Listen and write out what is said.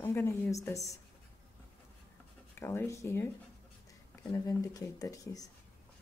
I'm gonna use this color here, kind of indicate that he's